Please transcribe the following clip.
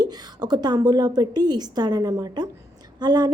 ఒక తాంబూలా పెట్టి ఇస్తాడనమాట. అలానే.